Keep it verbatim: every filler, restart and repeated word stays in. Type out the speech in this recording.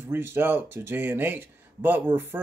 Reached out to J N H, but referred.